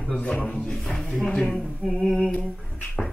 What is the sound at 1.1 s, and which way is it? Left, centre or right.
Speech, centre.